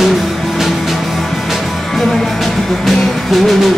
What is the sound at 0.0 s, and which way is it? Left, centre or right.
Music, centre.